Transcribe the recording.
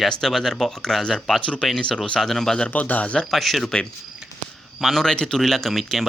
जास्त बाजारभाव 11,005 रुपये आणि सर्वसाधारण बाजारभाव 10,500 रुपये. मानोरा येथे तुरीला कमीत कमी.